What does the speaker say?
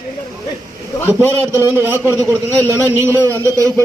இந்த போராட்டத்தில் வந்து வாக்குறுதி கொடுத்துங்க, இல்லைன்னா நீங்களே வந்து கைப்பற்றி.